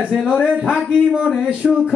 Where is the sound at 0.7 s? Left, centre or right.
Right.